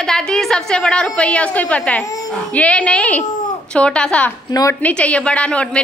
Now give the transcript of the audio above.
दादी सबसे बड़ा रुपया उसको ही पता है, ये नहीं छोटा सा नोट नहीं चाहिए, बड़ा नोट। मेरी।